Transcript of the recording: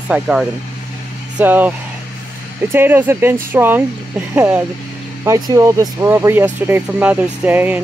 Garden. So potatoes have been strong. My two oldest were over yesterday for Mother's Day, and